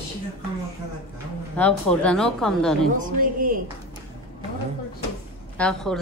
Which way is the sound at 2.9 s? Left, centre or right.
Right.